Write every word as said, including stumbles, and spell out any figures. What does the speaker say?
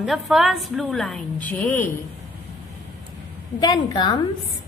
The first blue line, J. Then comes